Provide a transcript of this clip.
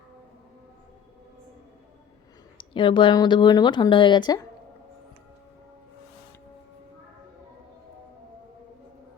এবার বয়ামের মধ্যে ভরে নেবো, ঠান্ডা হয়ে গেছে।